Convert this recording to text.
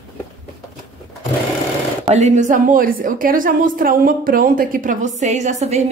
Olha aí, meus amores, eu quero já mostrar uma pronta aqui pra vocês, essa vermelha.